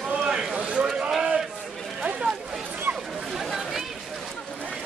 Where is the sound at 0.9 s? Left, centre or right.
Centre.